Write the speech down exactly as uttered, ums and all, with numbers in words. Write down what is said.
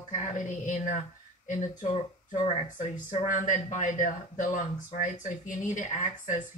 Cavity in, uh, in the thorax. So you're surrounded by the, the lungs, right? So if you need access.